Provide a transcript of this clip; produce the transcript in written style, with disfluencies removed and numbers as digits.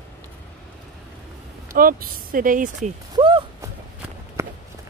Oops, si Daisy. Woo!